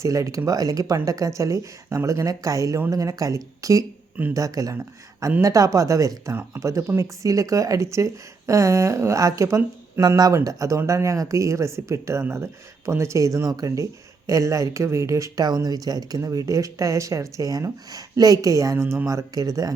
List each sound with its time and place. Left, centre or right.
0.0 s speech: right
15.4 s speech: right